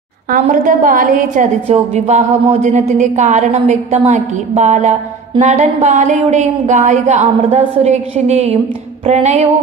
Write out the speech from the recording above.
അമൃത ബാലയെ ചതിച്ചോ? വിവാഹമോചനത്തിന്റെ കാരണം വ്യക്തമാക്കി ബാല. നടൻ ബാലയുടെയും ഗായിക അമൃത സുരേഷിന്റെയും പ്രണയവും.